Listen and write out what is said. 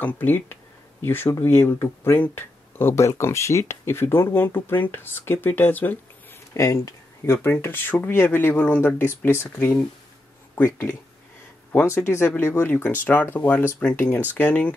Complete, you should be able to print a welcome sheet. If you don't want to print, skip it as well, and your printer should be available on the display screen quickly. Once it is available, you can start the wireless printing and scanning.